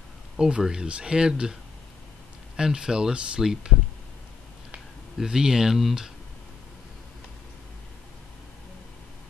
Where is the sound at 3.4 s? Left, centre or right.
Centre.